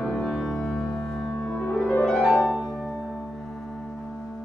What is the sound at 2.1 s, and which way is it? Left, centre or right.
Music, centre.